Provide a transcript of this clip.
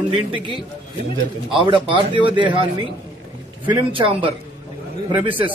2ంటికి ఆవిడ పార్థివ దేహాన్ని film chamber premises.